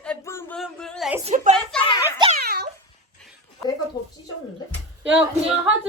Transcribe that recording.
Boom boom boom like superstar. 내가 더 찢었는데? 야, 그냥 하지.